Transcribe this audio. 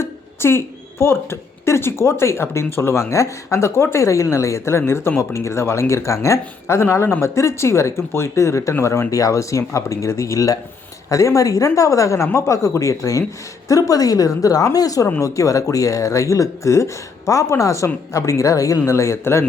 Trichy board, Trichy கோட்டை அப்படின்னு சொல்லுவாங்க. அந்த கோட்டை ரயில் நிலையத்தில் நிறுத்தம் அப்படிங்கிறத வழங்கியிருக்காங்க. அதனால நம்ம திருச்சி வரைக்கும் போயிட்டு ரிட்டர்ன் வர வேண்டிய அவசியம் அப்படிங்கிறது இல்லை. அதே மாதிரி இரண்டாவதாக நம்ம பார்க்கக்கூடிய ட்ரெயின் திருப்பதியிலிருந்து ராமேஸ்வரம் நோக்கி வரக்கூடிய ரயிலுக்கு பாபநாசம் அப்படிங்கிற ரயில் நிலையத்தில்.